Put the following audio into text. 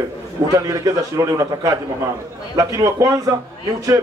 Utanielekeza Shilole unatakaje mamangu. Lakini wa kwanza ni Uchebe.